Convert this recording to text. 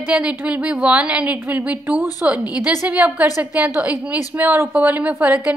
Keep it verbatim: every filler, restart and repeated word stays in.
हैं तो it will be one and it will be two. So इधर से भी आप कर सकते हैं, तो इसमें और ऊपर वाले में फ़र्क।